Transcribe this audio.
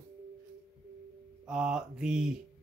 The